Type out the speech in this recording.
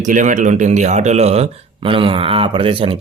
కిలోమీటర్లు ఉంటుంది. ఆటోలో మనము ఆ ప్రదేశానికి.